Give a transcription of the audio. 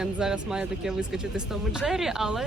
Зараз має таке вискочити з Том і Джері, але.